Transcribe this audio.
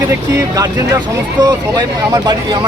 দেখছি গার্জেনরা সমস্ত সবাই আমার বাড়ি আমার।